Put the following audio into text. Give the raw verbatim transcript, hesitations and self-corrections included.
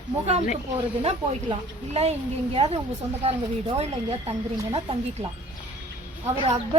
முகாமுக்கு போகிறதுனா போய்க்கலாம். இல்லை இங்கே எங்கேயாவது உங்கள் சொந்தக்காரங்க வீடோ இல்லை எங்கேயாவது தங்குறீங்கன்னா தங்கிக்கலாம். அவர் அக்பர்.